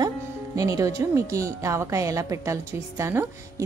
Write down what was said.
నేను ఈరోజు మీకు ఈ ఆవకాయ ఎలా పెట్టాలో చూపిస్తాను.